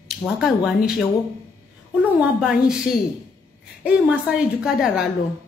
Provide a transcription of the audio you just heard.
Wàá kàwé, wàá níṣẹ́ ọwọ́. Ọlọ́run á bá yín ṣe. Èyí máa sáré ju kádàrá lọ.